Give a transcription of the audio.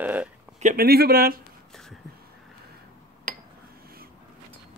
Ik heb me niet verbrand.